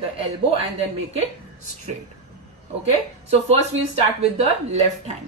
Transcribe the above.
The elbow and then make it straight. Okay, so first we'll start with the left hand.